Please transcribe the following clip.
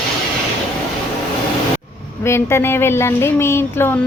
వెంటనే వెళ్ళండి, మీ ఇంట్లో ఉన్న.